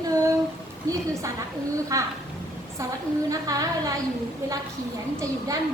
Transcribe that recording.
หนึ่งนี่คือสระอือค่ะ สระอือนะคะ เวลาเขียนจะอยู่ด้าน